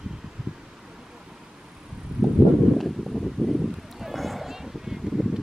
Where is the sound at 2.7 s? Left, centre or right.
Centre.